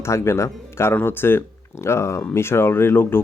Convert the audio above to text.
থাকবে না, কারণ হচ্ছে মিশরে অলরেডি লোক।